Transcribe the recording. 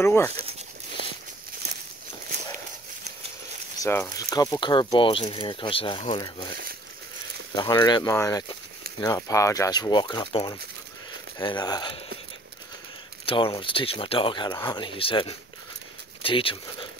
To work. So there's a couple curveballs in here because of that hunter, but the hunter didn't mind. I apologize for walking up on him, and told him I was teaching my dog how to hunt. He said, teach him.